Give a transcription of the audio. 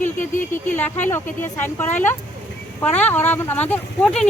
উকিলকে দিয়ে কী কী লেখাইলো, ওকে দিয়ে সাইন করাইলো, করা ওরা আমাদের কোর্টে।